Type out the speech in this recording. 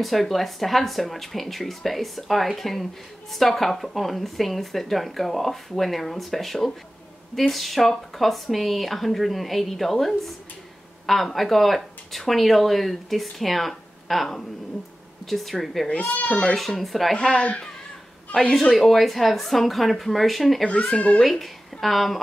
I'm so blessed to have so much pantry space. I can stock up on things that don't go off when they're on special. This shop cost me $180. I got $20 discount just through various promotions that I had. I usually always have some kind of promotion every single week.